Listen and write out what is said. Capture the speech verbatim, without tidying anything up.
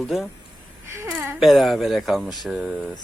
Oldu? Berabere kalmışız.